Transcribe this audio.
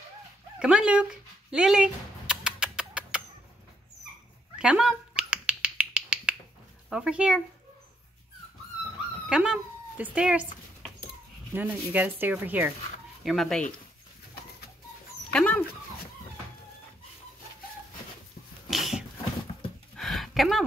Come on, Luke. Lily. Come on. Over here. Come on. The stairs. No, no, you got to stay over here. You're my bait. Come on. Come on.